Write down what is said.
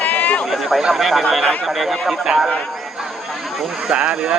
ไปนำกัน คะแนนได้หน่อยหลายส่ำใดครับ ติดตาม องศาเหลือ